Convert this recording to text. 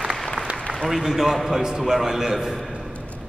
Or even go up close to where I live.